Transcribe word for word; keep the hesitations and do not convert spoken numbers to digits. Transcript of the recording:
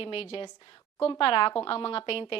Images kumpara kung ang mga painting.